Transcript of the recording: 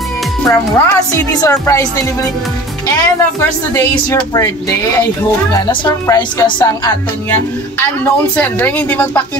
From Roxas City Surprise Delivery. And of course, today is your birthday. I hope nga na-surprise ka sa aton nga unknown sender, hindi magpakilala.